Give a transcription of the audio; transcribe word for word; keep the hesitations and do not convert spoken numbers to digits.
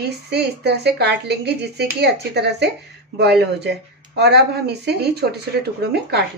बीच से इस तरह से काट लेंगे जिससे कि अच्छी तरह से बॉयल हो जाए। और अब हम इसे भी छोटे छोटे टुकड़ों में काट लेंगे।